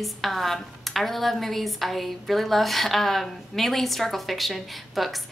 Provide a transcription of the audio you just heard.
I really love movies. I really love mainly historical fiction books.